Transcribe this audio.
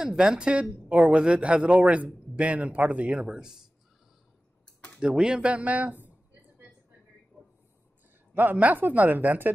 Invented, or has it always been in part of the universe? Did we invent math? No, math was not invented.